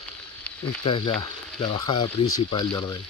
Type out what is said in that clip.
Esta es la bajada principal de Ordell.